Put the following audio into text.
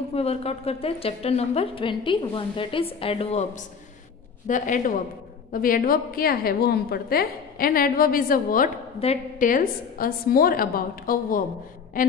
Book में workout करते हैं chapter number 21, that is adverbs. The adverb. अभी एडवर्ब क्या है वो हम पढ़ते हैं। An adverb is a word that tells us more about a verb. An